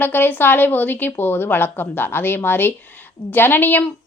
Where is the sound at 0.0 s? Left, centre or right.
Left.